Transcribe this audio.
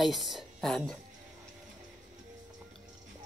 Ice and.